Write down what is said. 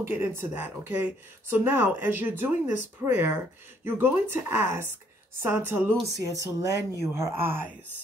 Get into that, okay? So now, as you're doing this prayer, you're going to ask Santa Lucia to lend you her eyes.